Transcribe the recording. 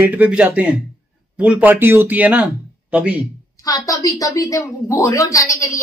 Date पे भी जाते हैं, पूल पार्टी होती है ना तभी। हाँ तभी तभी इतने गोरे हो जाने के लिए।